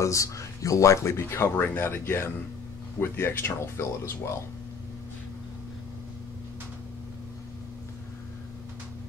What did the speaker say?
You'll likely be covering that again with the external fillet as well.